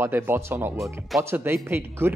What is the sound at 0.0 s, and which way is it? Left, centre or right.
Speech, right.